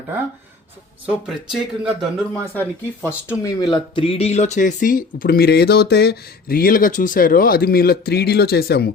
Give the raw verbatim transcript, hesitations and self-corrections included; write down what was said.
So ప్రత్యేకంగా ధనుర్మాసానికి first మేము ఇలా త్రీ డీలో చేసి, ఇప్పుడు మీరు ఏదైతే రియల్గా చూసారో అది మేము ఇలా త్రీ డీలో చేసాము.